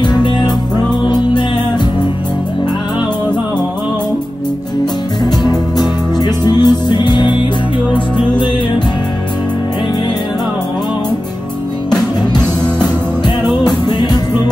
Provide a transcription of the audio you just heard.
Down from that I was on, just to see if you're still there, hanging on. That old dance floor.